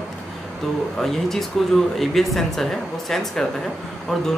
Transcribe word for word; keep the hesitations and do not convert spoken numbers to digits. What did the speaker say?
तो यही चीज़ को जो A B S sensor है वो सेंस करता है और दोनों।